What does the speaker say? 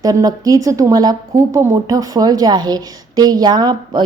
तर नक्कीच तुम्हाला खूप मोठं फळ जे आहे ते या.